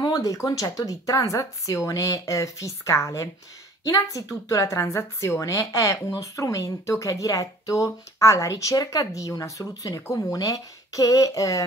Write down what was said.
Del concetto di transazione fiscale. Innanzitutto la transazione è uno strumento che è diretto alla ricerca di una soluzione comune che